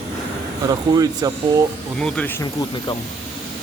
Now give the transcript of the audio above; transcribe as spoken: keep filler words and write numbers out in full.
Рахується по внутрішнім кутникам.